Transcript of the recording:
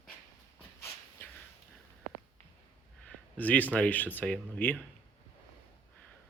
Звісно річ, що це є нові.